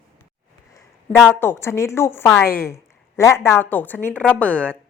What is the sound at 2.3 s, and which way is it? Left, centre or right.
Speech, left.